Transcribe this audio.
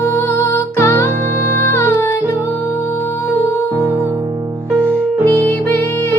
কালো। নিবে।